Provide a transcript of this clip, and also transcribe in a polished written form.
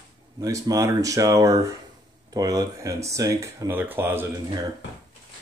Nice modern shower, toilet, and sink. Another closet in here.